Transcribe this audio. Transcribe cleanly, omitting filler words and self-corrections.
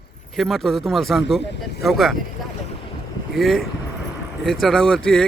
हे महत्त्वाचं तुम्हाला सांगतो. हो का, हे हे चढावरती आहे.